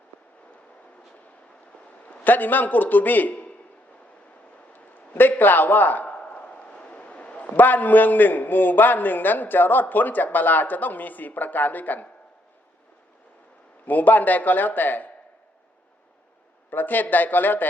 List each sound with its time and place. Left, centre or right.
2.2 s a man's voice: left
4.7 s a sound: left
5.4 s a man's voice: left
13.8 s a man's voice: left
16.6 s a man's voice: left